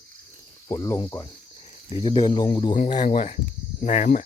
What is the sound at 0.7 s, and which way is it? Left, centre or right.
Cricket, centre.